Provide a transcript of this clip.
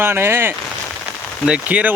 நான் இந்த கீரை.